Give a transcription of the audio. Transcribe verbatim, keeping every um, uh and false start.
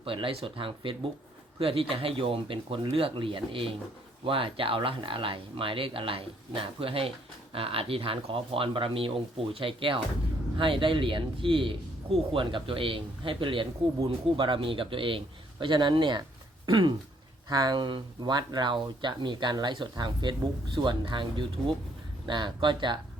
เปิดไลฟ์สดทาง Facebook เพื่อที่จะให้โยมเป็นคนเลือกเหรียญเอง ว่าจะเอารหัสอะไร หมายเลขอะไรนะเพื่อให้อ่าอธิษฐานขอพรบารมีองค์ปู่ชัยแก้ว ให้ได้เหรียญที่คู่ควรกับตัวเอง ให้เป็นเหรียญคู่บุญคู่บารมีกับตัวเอง เพราะฉะนั้นเนี่ย ทางวัดเราจะมีการไลฟ์สดทาง Facebook ส่วนทาง YouTube นะก็จะ